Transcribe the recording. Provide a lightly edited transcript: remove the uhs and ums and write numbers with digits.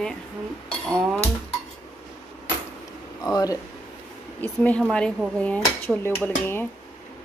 हम ऑन, और इसमें हमारे हो गए हैं छोले उबल गए हैं।